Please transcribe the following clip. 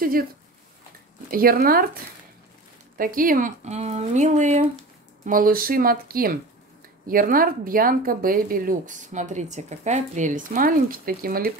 Сидит. Ярнарт. Такие милые малыши-мотки. Ярнарт Бьянка Бэби Люкс. Смотрите, какая прелесть. Маленькие такие малепусики.